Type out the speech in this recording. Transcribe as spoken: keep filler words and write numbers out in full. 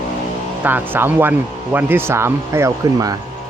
ตากสามวันวันที่สามให้เอาขึ้นมา